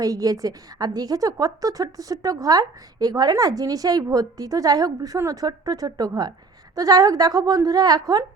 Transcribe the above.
হয়ে গিয়েছে। আর দেখেছো কত ছোট্ট ছোট্ট ঘর, এই ঘরে না জিনিসেই ভর্তি। তো যাই হোক, ভীষণ ছোট্ট ছোট্ট ঘর। তো যাই হোক, দেখো বন্ধুরা এখন।